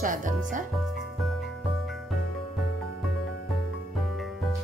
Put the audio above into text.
स्वाद अनुसार।